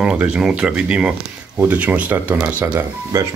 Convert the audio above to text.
Malo da iznutra vidimo, ovdje ćemo stati ona sada već.